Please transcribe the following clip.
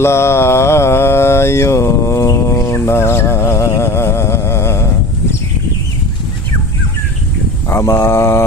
না। আমার।